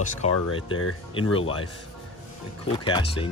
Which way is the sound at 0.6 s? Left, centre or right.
Left.